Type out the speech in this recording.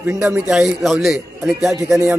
पिंड मी त्या लावले आणि त्या ठिकाणी.